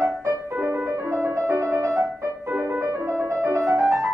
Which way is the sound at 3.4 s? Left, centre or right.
Right.